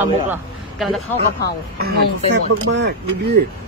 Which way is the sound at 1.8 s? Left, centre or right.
Right.